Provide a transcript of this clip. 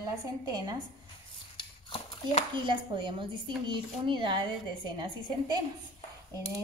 Las centenas, y aquí las podíamos distinguir unidades, decenas y centenas. En